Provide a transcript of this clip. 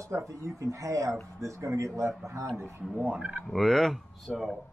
Stuff that you can have that's going to get left behind if you want it. Oh, yeah? So.